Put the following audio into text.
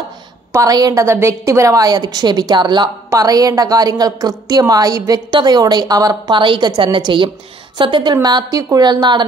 പറയേണ്ടത് വ്യക്തിപരമായി അധിക്ഷേപിക്കാറില്ല. പറയേണ്ട കാര്യങ്ങൾ കൃത്യമായി വ്യക്തതയോടെ അവർ പറയുക തന്നെ ചെയ്യും. സത്യത്തിൽ മാത്യു കുഴൽനാടൻ.